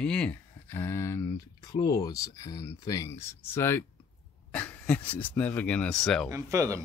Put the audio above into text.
Yeah, and claws and things. So this is never going to sell. And furthermore,